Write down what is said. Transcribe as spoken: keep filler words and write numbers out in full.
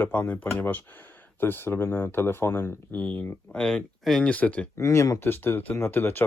Ponieważ to jest robione telefonem i e, e, niestety nie mam też tyle, na tyle czasu.